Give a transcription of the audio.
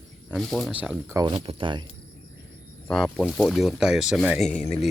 Ano po, nasa Agkaw na po tayo. Kahapon po, doon tayo sa may.